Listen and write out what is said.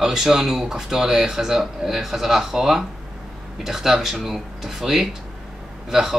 הראשון הוא כפתור לחזרה אחורה, מתחתיו יש לנו תפריט, ואחרון.